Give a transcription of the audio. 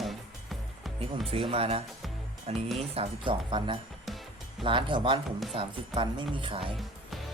นี่ผมซื้อมานะ อันนี้ 32 ฟันนะ ร้านแถวบ้านผม 30 ฟันไม่มีขาย